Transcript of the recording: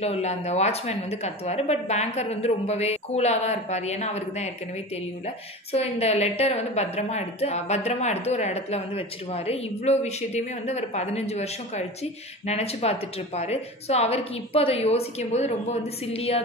உள்ள அந்த வாட்ச்மேன் வந்து கத்துவார். பட் பேங்கர் வந்து ரொம்பவே கூலாக தான் இருப்பார். ஏன்னா அவருக்கு தான் ஏற்கனவே தெரியும்ல. ஸோ இந்த லெட்டரை வந்து பத்திரமா எடுத்து ஒரு இடத்துல வந்து வச்சிருவார். இவ்வளோ விஷயத்தையுமே வந்து அவர் 15 வருஷம் கழித்து நினச்சி பார்த்துட்டு இருப்பார். ஸோ அவருக்கு இப்போ அதை யோசிக்கும் போது ரொம்ப வந்து சில்லியாக.